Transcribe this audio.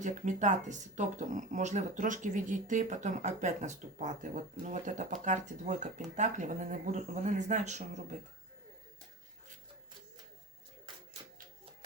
Як метатися, тобто, можливо, трошки відійти, потім опять наступати. Вот, ну, вот это по карті двойка пентаклів, вони не знають, що їм робити.